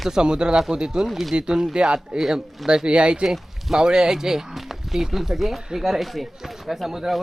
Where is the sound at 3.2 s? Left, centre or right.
Centre.